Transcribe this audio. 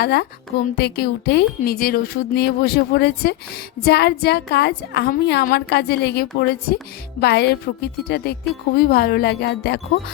দাদা ঘুম থেকে উঠেই নিজের ওষুধ নিয়ে বসে পড়েছে। যার যা কাজ, আমি আমার কাজে লেগে পড়েছি। বাইরের প্রকৃতিটা দেখতে খুবই ভালো লাগে। আর দেখো।